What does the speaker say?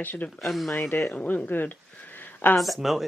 I should have unmade it. It wasn't good. Smell.